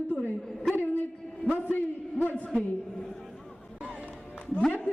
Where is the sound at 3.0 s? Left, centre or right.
Centre.